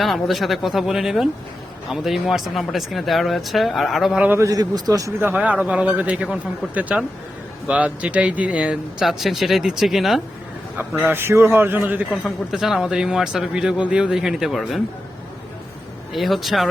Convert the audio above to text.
আমাদের সাথে কথা বলে নেবেন। আমাদের ইমো হোয়াটসঅ্যাপ নাম্বারটা স্ক্রিনে দেওয়া রয়েছে। আর আরও ভালোভাবে যদি বুঝতে অসুবিধা হয়, আরও ভালোভাবে দেখে কনফার্ম করতে চান বা যেটাই চাচ্ছেন সেটাই দিচ্ছে কিনা আপনারা শিওর হওয়ার জন্য যদি কনফার্ম করতে চান, আমাদের ইমো হোয়াটসঅ্যাপে ভিডিও কল দিয়েও দেখে নিতে পারবেন। এই হচ্ছে আরও।